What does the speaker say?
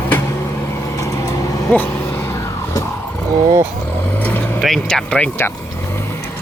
โอ้ โอ้ แรงจัดแรงจัด